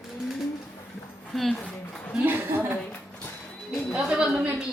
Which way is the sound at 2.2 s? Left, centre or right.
Right.